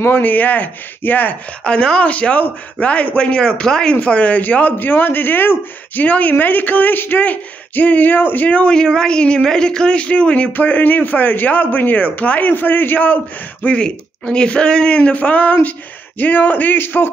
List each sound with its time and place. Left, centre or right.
0.2 s a man's voice: left
1.6 s speech: centre
4.0 s a man's voice: left
6.0 s a man's voice: left
8.5 s speech: left
8.7 s a man's voice: centre; by 13.2 s left
13.7 s a man's voice: centre; by 17.1 s left